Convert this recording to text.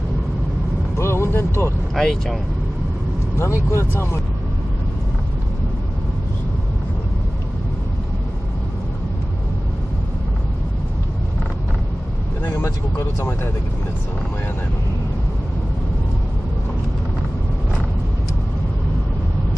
Bă, unde întorc? Aici, mă. Dar nu-i curățat, mă. Credeam că merge cu căruța mai tare decât mine, să nu mă ia naiba.